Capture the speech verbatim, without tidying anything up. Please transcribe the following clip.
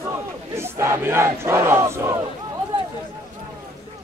İstəməyən kör olsun.